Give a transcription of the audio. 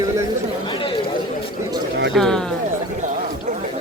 ആ.